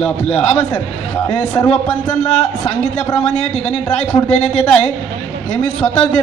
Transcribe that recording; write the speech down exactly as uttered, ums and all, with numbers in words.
आपल्या बाबा सर, हे सर्व पंचांना सांगितल्याप्रमाणे या ठिकाणी ड्राय फ्रूट देण्यात येत आहे. हे मी स्वतःच देत.